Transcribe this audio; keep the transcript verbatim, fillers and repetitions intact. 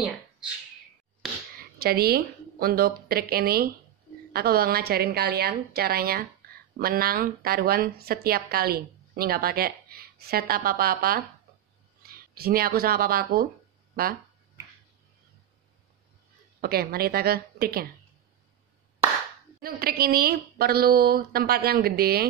Jadi untuk trik ini aku bakal ngajarin kalian caranya menang taruhan setiap kali. Ini nggak pakai setup apa-apa. Di sini aku sama papaku, Pa. Oke, mari kita ke triknya. Untuk trik ini perlu tempat yang gede.